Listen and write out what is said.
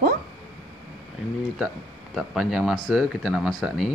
Ini tak panjang masa kita nak masak ni.